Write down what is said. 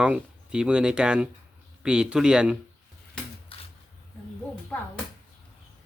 องฝีมือในการกรีดทุเรียน บุ้มเปล่า